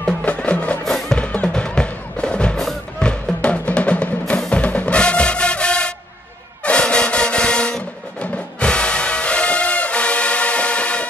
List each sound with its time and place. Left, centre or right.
0.2 s music: centre